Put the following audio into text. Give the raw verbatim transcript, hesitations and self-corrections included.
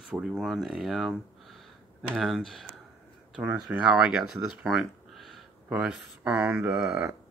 forty-one A M And don't ask me how I got to this point, but I found uh,